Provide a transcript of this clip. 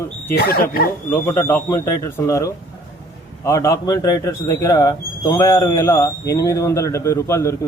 చేసేటప్పుడు లోపల document writers ఉన్నారు. ఆ డాక్యుమెంట్ రైటర్స్ దగ్గర 96,870 రూపాయలు దొరికినాయి.